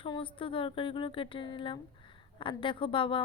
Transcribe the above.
সমস্ত তরকারিগুলো কেটে নিলাম। আর দেখো বাবা।